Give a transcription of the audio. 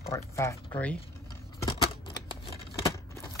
Brick Factory.